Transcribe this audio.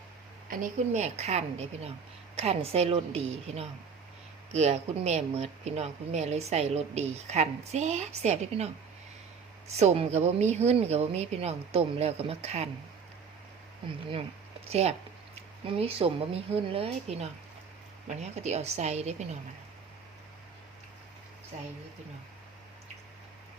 อันนี้คุณแม่คั่นเด้พี่น้อง คั่นใส่รสดีพี่น้อง เกลือคุณแม่หมดพี่น้อง คุณแม่เลยใส่รสดีคั่น แซ่บแซ่บเด้พี่น้อง ส้มก็บ่มี หืนก็บ่มีพี่น้อง ต้มแล้วก็มาคั่น พี่น้อง แซ่บ บ่มีส้มบ่มีหืนเลยพี่น้อง บัดนี้ก็สิเอาใส่เด้พี่น้อง ใส่เลยพี่น้อง